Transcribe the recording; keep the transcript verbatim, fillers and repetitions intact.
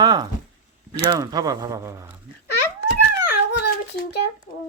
이하은, 봐봐, 봐봐, 봐봐. 아, 예쁘잖아. 이거 너무 진짜 예뻐.